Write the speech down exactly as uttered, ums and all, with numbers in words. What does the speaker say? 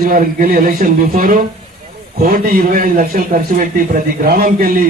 వెళ్ళి election before కోటి ఇరవై ఐదు లక్షలు ఖర్చు పెట్టి ప్రతి గ్రామంకి వెళ్ళి.